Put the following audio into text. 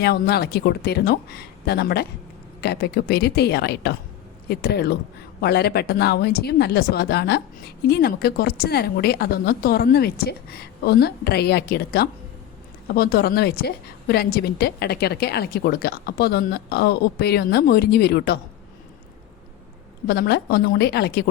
ഞാൻ ഒന്ന് ഇളക്കി കൊടുത്തിരുന്നു. ഇതാ നമ്മുടെ കയ്പ്പയ്ക്കുപ്പേരി തയ്യാറായിട്ടോ. ഇത്രയേ ഉള്ളൂ. വളരെ പെട്ടെന്നാവുകയും ചെയ്യും, നല്ല സ്വാദാണ്. ഇനി നമുക്ക് കുറച്ച് നേരം കൂടി അതൊന്ന് തുറന്ന് വെച്ച് ഒന്ന് ഡ്രൈ ആക്കിയെടുക്കാം. അപ്പോൾ തുറന്ന് വെച്ച് ഒരു 5 മിനിറ്റ് ഇടയ്ക്കിടയ്ക്ക് ഇളക്കി കൊടുക്കുക. അപ്പോൾ അതൊന്ന് ഉപ്പേരി ഒന്ന് മൊരിഞ്ഞ് വരും കേട്ടോ. അപ്പോൾ നമ്മൾ ഒന്നും കൂടി ഇളക്കി.